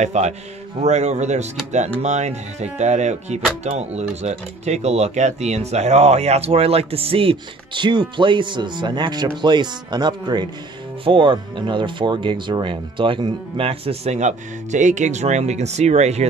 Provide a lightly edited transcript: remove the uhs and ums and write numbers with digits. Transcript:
Wi-Fi right over there, so keep that in mind. Take that out, keep it, don't lose it. Take a look at the inside. Oh yeah, that's what I like to see. Two places, an extra place, an upgrade for another 4 gigs of RAM. So I can max this thing up to 8 gigs RAM. We can see right here.